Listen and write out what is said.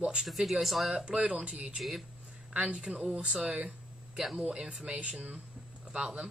Watch the videos I upload onto YouTube, and you can also get more information about them.